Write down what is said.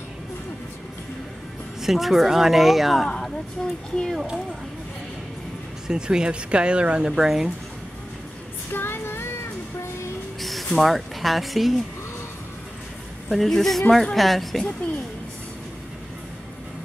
Since we're on a... That's really cute. Oh, since we have Skylar on the brain. Skylar on the brain. Smart Passy. What is a Smart Passy? Tippies.